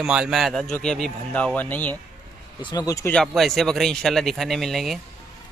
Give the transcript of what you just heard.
माल में आया था जो कि अभी बंधा हुआ नहीं है। इसमें कुछ कुछ आपको ऐसे बकरे इंशाल्लाह दिखाने मिलेंगे।